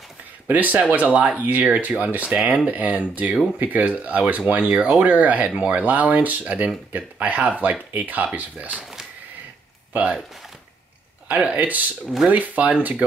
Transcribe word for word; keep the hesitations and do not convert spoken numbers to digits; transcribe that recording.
But this set was a lot easier to understand and do because I was one year older, I had more allowance, I didn't get, I have like eight copies of this. But I don't, it's really fun to go.